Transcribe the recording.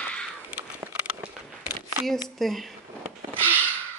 Sí.